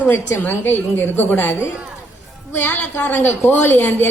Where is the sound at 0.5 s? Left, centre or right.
Left.